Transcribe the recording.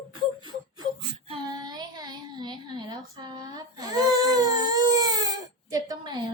หายหายหายหายแล้วครับ หายแล้วครับ เจ็บตรงไหน